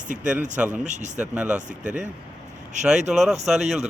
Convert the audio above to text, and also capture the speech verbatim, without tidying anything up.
Lastiklerini çalınmış, işletme lastikleri. Şahit olarak Salih Yıldırım.